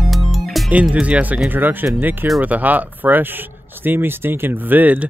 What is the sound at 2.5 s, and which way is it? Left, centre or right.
Speech, right.